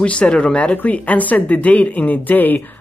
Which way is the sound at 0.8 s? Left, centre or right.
Left.